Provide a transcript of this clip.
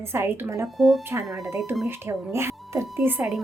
साडी तुम्हाला खूप छान वाटत आहे, तुम्हीच ठेवून घ्या. तर ती साडी.